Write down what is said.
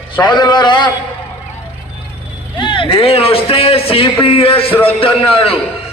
సోదరులారా, నేను వస్తే సిపిఎస్ రద్దు అన్నాడు.